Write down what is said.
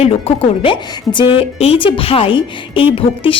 লক্ষ্য করবে যে এই যে ভাই, এই ভক্তি।